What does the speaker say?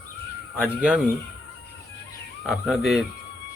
আজকে আমি আপনাদের